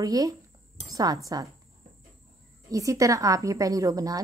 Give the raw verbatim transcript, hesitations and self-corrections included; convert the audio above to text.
ये साथ साथ। इसी तरह आप ये पहली रो बना।